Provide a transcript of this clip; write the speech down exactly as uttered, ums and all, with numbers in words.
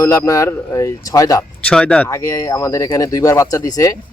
হলো আপনার এই ছয় দাঁত। ছয় দাঁত। আগে আমাদের এখানে দুইবার বাচ্চা দিছে।